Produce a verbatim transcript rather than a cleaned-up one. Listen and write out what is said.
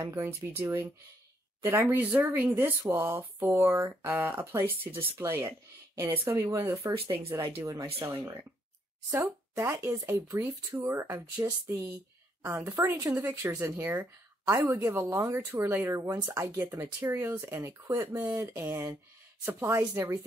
I'm going to be doing, that I'm reserving this wall for uh, a place to display it. And it's gonna be one of the first things that I do in my sewing room. So that is a brief tour of just the, um, the furniture and the pictures in here. I will give a longer tour later once I get the materials and equipment and supplies and everything.